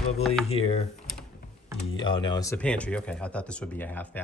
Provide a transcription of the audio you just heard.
Probably here. Oh no, it's a pantry. Okay, I thought this would be a half bath.